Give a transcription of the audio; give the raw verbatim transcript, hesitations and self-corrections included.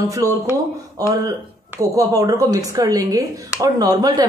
Floor को और cocoa powder को मिक्स कर लेंगे और नॉर्मल।